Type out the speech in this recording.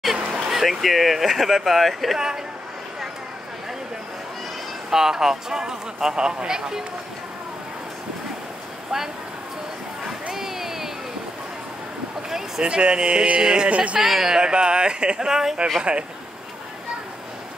Thank you. 拜拜。啊，好，好好好。 Thank you. One, two, three. OK，谢谢你，谢谢，谢谢。拜拜，拜拜。拜拜。